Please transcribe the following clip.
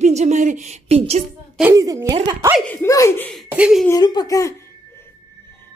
Pinche madre, pinches tenis de mierda. ¡Ay! ¡Ay! Se vinieron para acá.